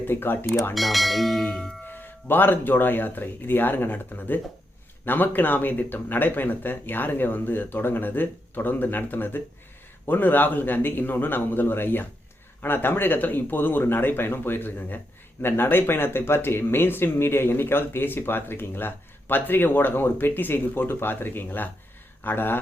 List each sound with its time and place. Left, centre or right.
0.0 s speech: left
0.7 s speech: centre
1.5 s music: centre
1.8 s speech: left